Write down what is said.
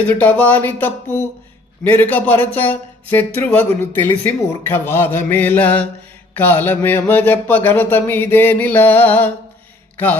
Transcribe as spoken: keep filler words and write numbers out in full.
ఎదుటవాని తప్పు నెరుకపరచ శత్రువగును తెలిసి మూర్ఖవాదమేలా కాలమేమ జప్ప ఘనత మీదే నిలా. కా.